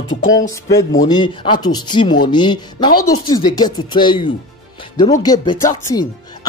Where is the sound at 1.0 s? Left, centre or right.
Centre.